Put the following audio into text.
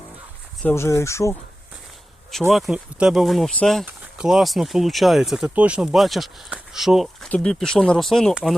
Це вже я йшов. Чувак, ну, у тебе воно все класно виходить. Ти точно бачиш, що тобі пішло на рослину, а на